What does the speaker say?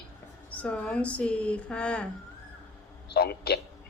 24ค่ะ 27